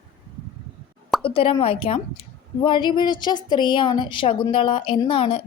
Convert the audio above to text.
ഉത്തരം വായിക്കാം. വഴിപിഴച്ച സ്ത്രീയാണ് ശകുന്തള എന്നാണ്